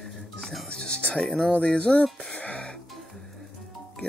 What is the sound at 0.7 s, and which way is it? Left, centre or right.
Music, left.